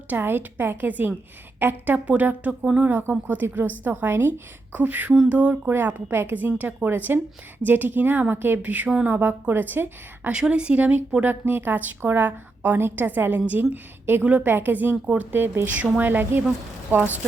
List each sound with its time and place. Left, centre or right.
0.1 s a woman's voice: right; by 2.9 s centre
2.9 s a woman's voice: right
5.7 s a woman's voice: right
10.3 s a woman's voice: centre